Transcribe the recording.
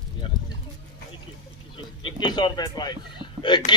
2100 रुपए प्राइस।